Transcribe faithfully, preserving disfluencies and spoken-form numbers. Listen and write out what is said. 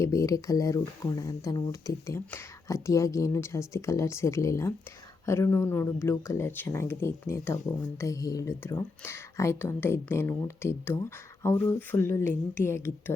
ಬೇರೆ ಕಲರ್ ಹುಡ್ಕೋಣ ಅಂತ ನೋಡ್ತಿದ್ದೆ. ಅತಿಯಾಗಿ ಏನು ಜಾಸ್ತಿ ಕಲರ್ಸ್ ಇರಲಿಲ್ಲ. ಅರುಣು ನೋಡು, ಬ್ಲೂ ಕಲರ್ ಚೆನ್ನಾಗಿದೆ, ಇದನ್ನೇ ತಗೋ ಅಂತ ಹೇಳಿದ್ರು. ಆಯಿತು ಅಂತ ಇದನ್ನೇ ನೋಡ್ತಿದ್ದು. ಅವರು ಫುಲ್ಲು ಲೆಂತಿಯಾಗಿತ್ತು.